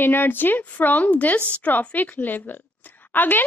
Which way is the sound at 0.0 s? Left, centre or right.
Left.